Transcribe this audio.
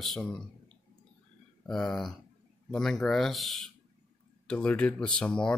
Some lemongrass diluted with some water.